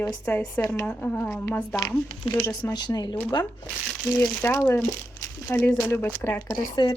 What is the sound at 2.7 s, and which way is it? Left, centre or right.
Speech, left.